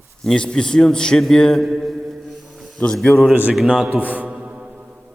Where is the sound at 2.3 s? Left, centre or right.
Centre.